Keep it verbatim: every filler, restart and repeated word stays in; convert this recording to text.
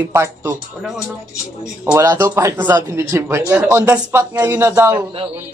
Part two. Wala ko nang. O, wala daw part two sabi ni Jimboy. On the spot ngayon na daw.